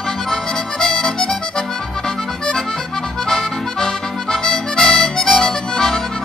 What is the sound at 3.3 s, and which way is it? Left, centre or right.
Music, centre.